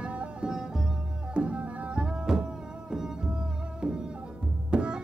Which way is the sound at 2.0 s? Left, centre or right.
Centre.